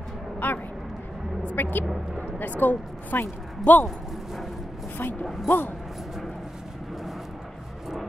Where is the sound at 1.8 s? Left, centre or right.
Centre.